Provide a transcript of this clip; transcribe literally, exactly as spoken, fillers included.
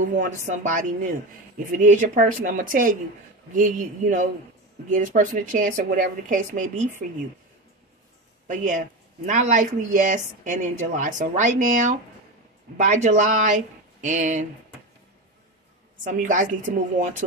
Move on to somebody new. If it is your person, I'm gonna tell you, give you, you know, give this person a chance or whatever the case may be for you. But yeah, not likely, yes, and in July. So right now, by July, and some of you guys need to move on to